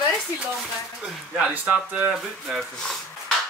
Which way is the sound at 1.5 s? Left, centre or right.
Centre.